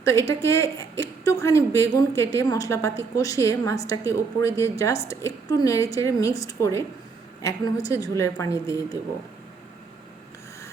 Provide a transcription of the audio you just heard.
তো এটাকে একটুখানি বেগুন কেটে মশলাপাতি কষিয়ে মাছটাকে উপরে দিয়ে জাস্ট একটু নেড়ে চেড়ে মিক্সড করে এখন হচ্ছে ঝোলের পানি দিয়ে দেব।